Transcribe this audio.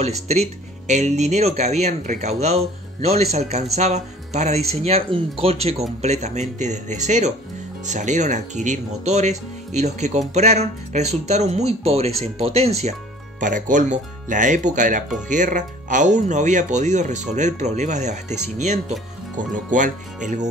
Street, el dinero que habían recaudado no les alcanzaba para diseñar un coche completamente desde cero. Salieron a adquirir motores y los que compraron resultaron muy pobres en potencia. Para colmo, la época de la posguerra aún no había podido resolver problemas de abastecimiento, con lo cual el